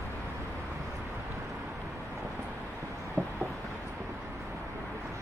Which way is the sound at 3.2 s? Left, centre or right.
Right.